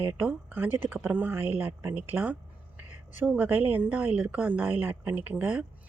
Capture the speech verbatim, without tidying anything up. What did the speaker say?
காயட்டும். காஞ்சதுக்கப்புறமா oil add பண்ணிக்கலாம். So உங்கள் கையில் எந்த ஆயில் இருக்கோ அந்த ஆயில் ஆட் பண்ணிக்கோங்க.